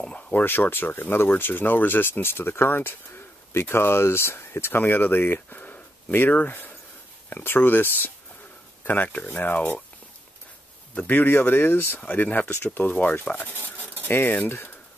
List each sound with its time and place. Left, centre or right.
0.0 s speech: left
11.0 s speech: left